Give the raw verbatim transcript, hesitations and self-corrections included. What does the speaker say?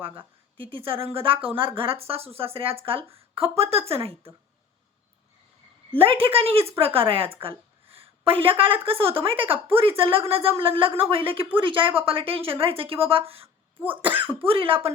वागा. ती तिचा रंग दाखवणार. घरात सासू सासरे आजकाल खपतच नाहीत. लय ठिकाणी हीच प्रकार आहे आजकाल. पहिल्या काळात कसं होतं माहितीये का, पुरीचं लग्न जमलं, लग्न व्हायलं की पुरीच्या आईबापाला टेन्शन राहायचं की बाबा पुरीला आपण.